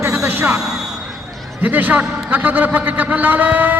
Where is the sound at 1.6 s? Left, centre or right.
Right.